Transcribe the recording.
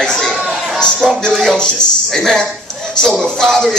Said. Scrumdiddlyumptious. Amen. So the Father